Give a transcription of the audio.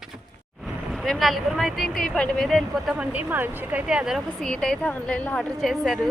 మేము నలుగురం అయితే ఇంకా ఈ బండి మీద వెళ్ళిపోతామండి. మా అంశుకైతే ఏదో ఒక సీట్ అయితే ఆన్లైన్లో ఆర్డర్ చేశారు.